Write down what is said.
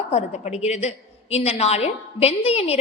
கருதப்படுகிறது. இந்த நாளில் வெந்தய நிற